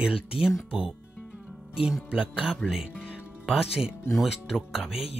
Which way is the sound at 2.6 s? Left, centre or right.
Centre.